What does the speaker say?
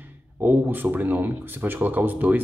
Ou o sobrenome, você pode colocar os dois.